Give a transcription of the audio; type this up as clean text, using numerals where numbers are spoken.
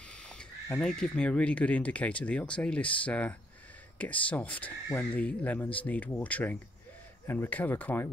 And they give me a really good indicator. The oxalis get soft when the lemons need watering and recover quite